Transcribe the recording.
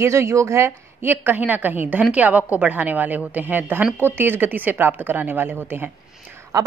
ये जो योग है ये कहीं ना कहीं धन की आवक को बढ़ाने वाले होते हैं, धन को तेज गति से प्राप्त कराने वाले होते हैं। अब।